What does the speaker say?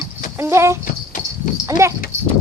안 돼. 안 돼.